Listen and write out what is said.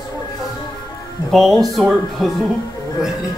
Ball sort puzzle.